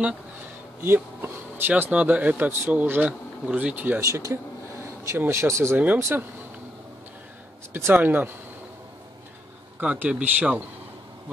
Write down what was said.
И сейчас надо это все уже грузить в ящики. Чем мы сейчас и займемся. Специально, как и обещал,